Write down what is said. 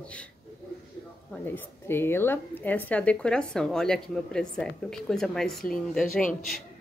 Olha a estrela, essa é a decoração. Olha aqui meu presépio, que coisa mais linda, gente.